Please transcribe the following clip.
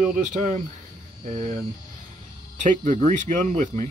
This time and take the grease gun with me.